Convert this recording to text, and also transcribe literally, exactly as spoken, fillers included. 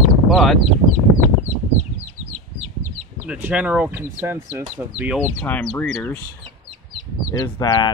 But the general consensus of the old-time breeders is that